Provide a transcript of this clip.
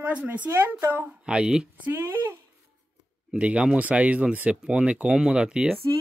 Más me siento. Ahí. Sí. Digamos, ahí es donde se pone cómoda, tía. Sí.